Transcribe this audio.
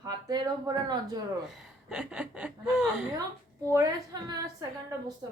হাতের ওপরে নজর ওর। মানে আমিও পড়ে সময় সেকেন্ডে বুঝতে।